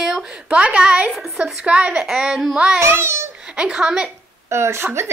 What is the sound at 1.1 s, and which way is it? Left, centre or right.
Speech, centre.